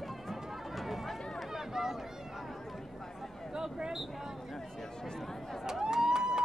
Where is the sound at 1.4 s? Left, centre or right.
Centre.